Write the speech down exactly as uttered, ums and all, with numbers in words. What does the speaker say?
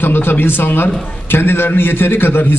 Ortamda tabii insanlar kendilerini yeteri kadar.